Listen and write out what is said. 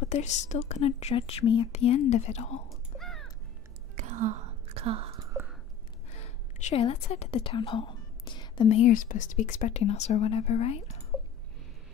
But they're still gonna judge me at the end of it all. Caw, caw. Sure, let's head to the town hall. The mayor's supposed to be expecting us or whatever, right?